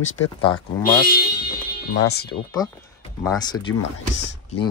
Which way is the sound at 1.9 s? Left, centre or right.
Left.